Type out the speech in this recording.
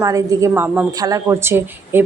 আর এদিকে মাম্মাম খেলা করছে। এই।